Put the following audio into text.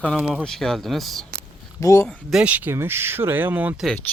Kanalıma hoş geldiniz. Bu dashcam'i şuraya monte edeceğim.